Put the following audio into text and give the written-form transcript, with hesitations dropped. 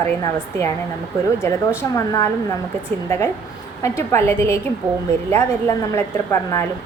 പറയുന്ന അവസ്ഥയാണ്. നമുക്കൊരു ജലദോഷം വന്നാലും നമുക്ക് ചിന്തകൾ മറ്റു പലതിലേക്കും പോകും. വരില്ല വരില്ല നമ്മൾ എത്ര പറഞ്ഞാലും.